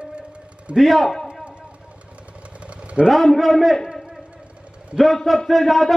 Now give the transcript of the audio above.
दिया। रामगढ़ में जो सबसे ज्यादा।